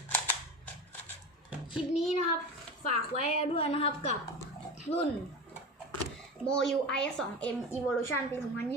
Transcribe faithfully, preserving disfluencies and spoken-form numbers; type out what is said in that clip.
คลิปนี้นะครับ ฝากไว้ด้วยนะครับกับรุ่น MoYu ไอ เอส สอง เอ็ม Evolution ปี